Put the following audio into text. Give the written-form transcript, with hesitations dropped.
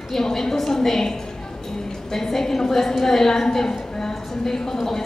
Y en momentos donde pensé que no podía seguir adelante, ¿verdad? Cuando comencé.